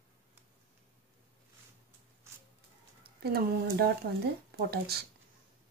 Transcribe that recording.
இந்த 3 டாட் வந்து போட்டாச்சு.